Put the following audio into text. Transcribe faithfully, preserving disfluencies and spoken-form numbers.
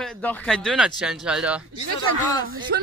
Doch kein Döner-Challenge, Alter. Ich will kein Döner. Ich will